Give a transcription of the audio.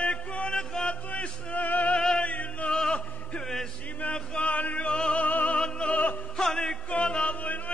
כל חטאינו ושימך לנו על כל.